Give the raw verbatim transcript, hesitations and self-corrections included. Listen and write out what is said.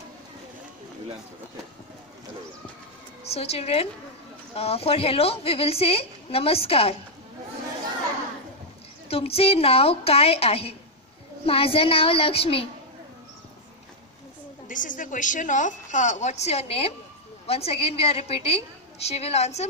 You'll answer, okay. Hello. So children, uh, for hello we will say नमस्कार. तुमचे नाव काय आहे? माझं नाव Lakshmi. This is the question of uh, what's your name? Once again we are repeating. She will answer.